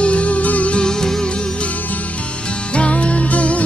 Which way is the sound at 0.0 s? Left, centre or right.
Left.